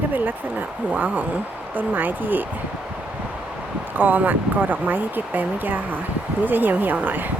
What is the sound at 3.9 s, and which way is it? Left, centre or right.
Speech, right.